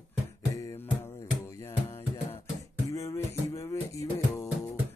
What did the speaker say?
E mare o ya ya. Irere, irere, ire o.